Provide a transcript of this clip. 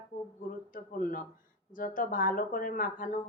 খুব গুরুত্বপূর্ণ। যত ভালো করে মাখানো।